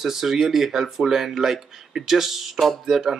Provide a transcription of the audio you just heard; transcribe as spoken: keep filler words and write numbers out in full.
It's really helpful, and like it just stopped that.